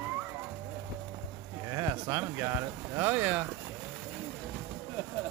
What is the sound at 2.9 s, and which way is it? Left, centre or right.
Speech, right.